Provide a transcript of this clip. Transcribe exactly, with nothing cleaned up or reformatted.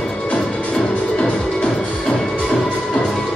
(no speech)